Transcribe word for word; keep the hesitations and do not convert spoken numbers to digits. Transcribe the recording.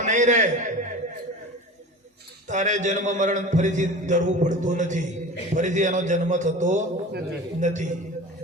નહીં રહે, તારે જન્મ મરણ ફરીથી ધરવું પડતું નથી, ફરીથી એનો જન્મ થતો નથી.